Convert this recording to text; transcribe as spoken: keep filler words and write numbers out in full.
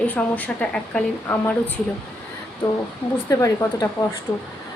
এই সমস্যাটা এককালীন আমারও ছিল, তো বুঝতে পারি কতটা কষ্ট।